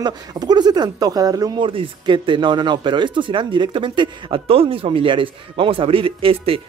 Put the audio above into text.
¿A poco no se te antoja darle un mordisquete? No, no, no, pero estos irán directamente a todos mis familiares. Vamos a abrir este.